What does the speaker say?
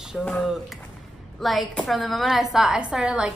Shook. Like, from the moment I saw it, I started like